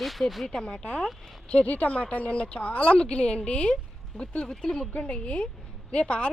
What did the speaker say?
Cherry టమాటా నిన్న చాలా ముగ్గినాయండి, గుత్తులు గుత్తులు ముగ్గుండయి. రేపు.